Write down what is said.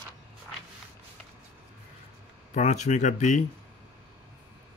पांचवें का बी।